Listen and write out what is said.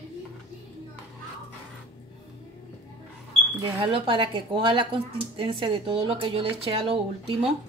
Dejarlo para que coja la consistencia de todo lo que yo le eché a lo último.